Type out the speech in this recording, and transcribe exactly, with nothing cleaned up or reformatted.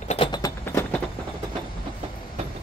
(no speech)